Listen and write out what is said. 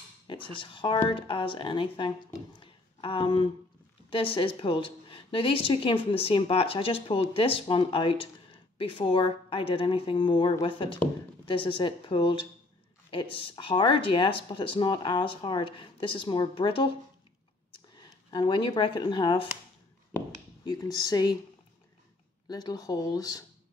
It's as hard as anything. This is pulled. Now these two came from the same batch. I just pulled this one out before I did anything more with it. This is it pulled. It's hard, yes, but it's not as hard. This is more brittle. And when you break it in half, you can see little holes.